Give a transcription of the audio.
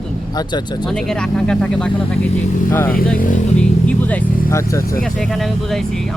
তুমি। আচ্ছা আচ্ছা আচ্ছা। অনেকের আকাঙ্ক্ষা থাকে, বাসনা থাকে যে হৃদয় শুধু তুমি কি বুঝাইছে। আচ্ছা আচ্ছা। ঠিক আছে, এখানে আমি বুঝাইছি।